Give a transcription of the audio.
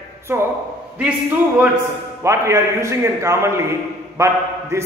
So these two words what we are using in commonly, but this.